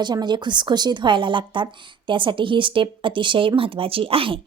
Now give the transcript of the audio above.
म्हणजे खुसखुशीत व्हायला लागतात. त्यासाठी ही स्टेप अतिशय महत्त्वाची आहे.